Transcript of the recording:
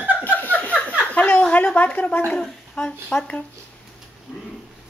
Hello hello, बात करो बात करो, हाँ बात करो।